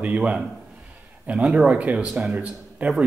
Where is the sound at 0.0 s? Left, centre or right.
Centre.